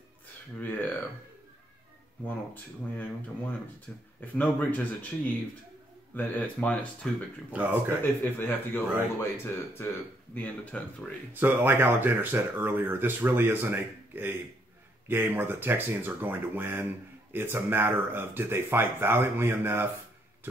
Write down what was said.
Yeah, 1 or 2. Yeah, 1 or 2. If no breach is achieved, then it's minus 2 victory points. Oh, okay. If they have to go all the way to the end of turn 3. So, like Alexander said earlier, this really isn't a game where the Texians are going to win. It's a matter of did they fight valiantly enough to